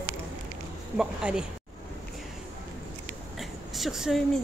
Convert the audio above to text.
Bon, allez. Sur ce, mes